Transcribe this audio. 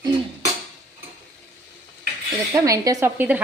ಇದಕ್ಕೆ ಮೆಂತ್ಯ ಸೊಪ್ಪು ಇದ್ರೆ.